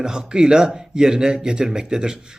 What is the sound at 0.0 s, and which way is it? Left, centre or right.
A man's voice, centre.